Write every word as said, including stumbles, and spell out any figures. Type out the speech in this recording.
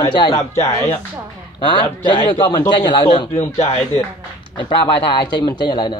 ចាញ់ ប្រាប់ចាយ ហ៎ចេញឬក៏មិនចេញឥឡូវហ្នឹង ខ្ញុំចាយទៀត ឯងប្រាប់ឲ្យថាឯងចេញមិនចេញឥឡូវហ្នឹង។